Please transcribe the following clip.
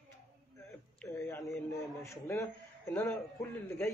يعني ان شغلنا ان أنا كل اللي جاي.